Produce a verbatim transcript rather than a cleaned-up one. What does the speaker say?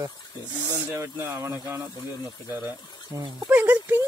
அவனை காண புளியூர் நத்துக்காரன். அப்ப எங்க.